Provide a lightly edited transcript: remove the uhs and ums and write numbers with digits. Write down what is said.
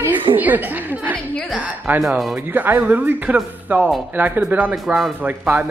I didn't hear that. I can't believe I didn't hear that. I know. I literally could have fell, and I could have been on the ground for like 5